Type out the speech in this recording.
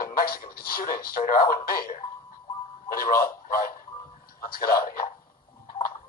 The Mexicans could shoot any straighter, I wouldn't be here. Ready, Rod? Right. Let's get out of here.